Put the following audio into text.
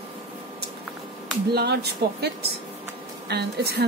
Large pocket, and it has